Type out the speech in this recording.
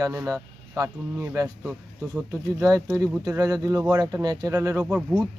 জানে না, কার্টুন নিয়ে ব্যস্ত। তো সত্যজিৎ রায়ের তৈরি ভূতের রাজা দিল বর একটা ন্যাচারালের ওপর ভূত।